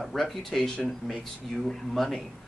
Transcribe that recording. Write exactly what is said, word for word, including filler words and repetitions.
Reputation makes you money.